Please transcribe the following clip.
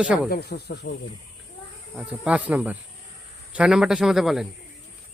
সবল। একদম সুস্থ সবল গরু। আচ্ছা, 5 নাম্বার। 6 নাম্বারটা সম্বন্ধে বলেন।